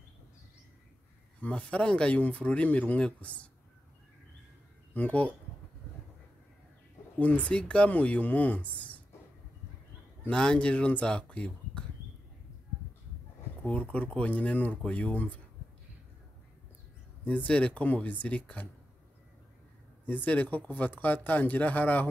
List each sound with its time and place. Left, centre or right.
1.4 s speech: centre
4.9 s speech: left
7.2 s speech: left
10.3 s speech: centre
13.7 s speech: centre
17.2 s speech: centre
20.1 s speech: left